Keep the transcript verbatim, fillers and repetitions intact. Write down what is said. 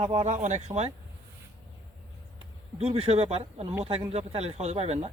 পাওয়াটা অনেক সময় দুর্বিষহ ব্যাপার, কারণ মোথা কিন্তু আপনি চাইলে সহজে পাবেন না।